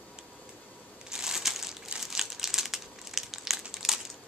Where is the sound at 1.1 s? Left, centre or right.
Centre.